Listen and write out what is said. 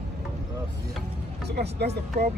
So that's the problem.